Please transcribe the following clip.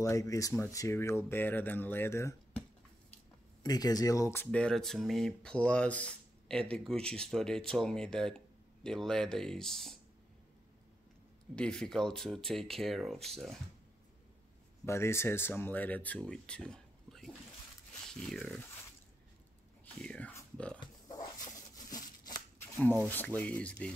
Like this material better than leather because it looks better to me. Plus, at the Gucci store they told me that the leather is difficult to take care of, so but this has some leather to it too, like here, here, but mostly is this.